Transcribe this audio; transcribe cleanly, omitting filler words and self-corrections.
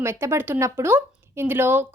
మెత్తబడుతున్నప్పుడు ఇందులో